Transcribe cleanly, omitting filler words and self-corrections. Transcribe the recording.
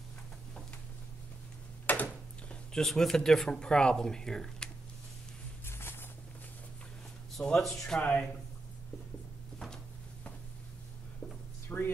Just with a different problem here. So let's try 3.